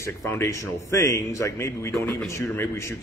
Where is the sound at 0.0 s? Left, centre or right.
Centre.